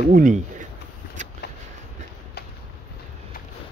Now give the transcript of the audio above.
Uni.